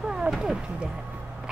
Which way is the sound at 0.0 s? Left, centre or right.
Centre.